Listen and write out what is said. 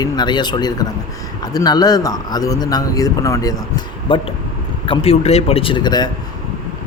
நிறையா சொல்லியிருக்கிறாங்க. அது நல்லது தான். அது வந்து நாங்கள் இது பண்ண வேண்டியது தான். பட் கம்ப்யூட்டரே படிச்சிருக்கிற.